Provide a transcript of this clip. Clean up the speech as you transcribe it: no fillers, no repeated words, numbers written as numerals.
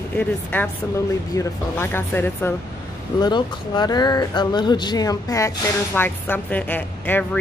It is absolutely beautiful. Like I said, it's a little cluttered, a little jam-packed. There's like something at every